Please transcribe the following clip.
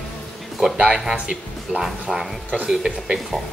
กดได้ 50 ล้านครั้งก็คือเป็นสเปคของ